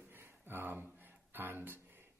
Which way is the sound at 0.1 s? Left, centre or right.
Right.